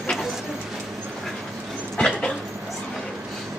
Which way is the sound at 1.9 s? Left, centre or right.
Centre.